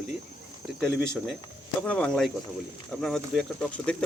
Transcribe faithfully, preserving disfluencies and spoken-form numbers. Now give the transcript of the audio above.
টেলিভিশনে, তখন আমরা বাংলায় কথা বলি। আপনারা হয়তো দু একটা টকশো দেখতে।